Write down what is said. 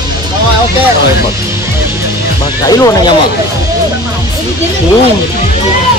Rồi ok. Rồi, bật gãy luôn anh em ạ.